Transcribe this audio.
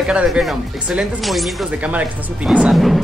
Cara de Venom, excelentes movimientos de cámara que estás utilizando.